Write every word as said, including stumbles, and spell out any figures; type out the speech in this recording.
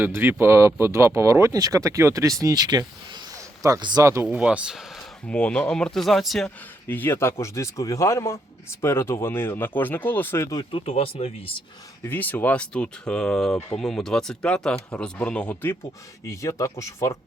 Дві, по- по- два поворотничка, такі от ріснички. Так, ззаду у вас моноамортизація. Є також дискові гальма. Спереду вони на кожне колесо йдуть, тут у вас на вісь. Вісь у вас тут, е, по-моєму, двадцять п'ята розборного типу, і є також фаркоп.